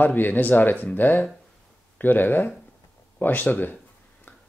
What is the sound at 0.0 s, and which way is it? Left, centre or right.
Speech, left.